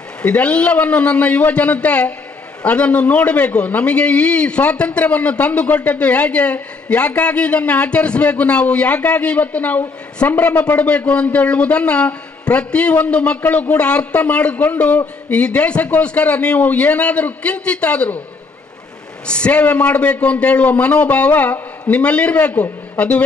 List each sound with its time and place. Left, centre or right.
0.2 s a man's voice: centre
19.2 s a man's voice: centre